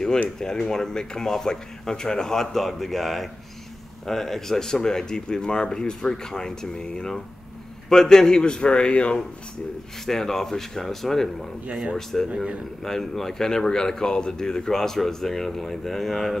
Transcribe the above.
Do anything. I didn't want to come off like I'm trying to hot dog the guy, because I somebody I deeply admire, but he was very kind to me, you know. But then he was very, you know, standoffish kind of, so I didn't want to force that. You know? I never got a call to do the Crossroads thing or nothing like that. You know,